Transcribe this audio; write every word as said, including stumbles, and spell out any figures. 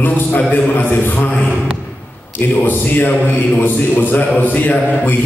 Looks at them as a vine. In Hosea, we in Hosea, Hosea we.